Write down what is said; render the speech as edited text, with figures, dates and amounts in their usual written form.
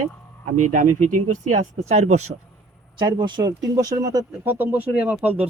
আমি এটা ফিটিং করছি আজকে 4 বছর, 4 বছর 3 বছরের মতো। প্রথম বছরই আমার ফল ধরছে।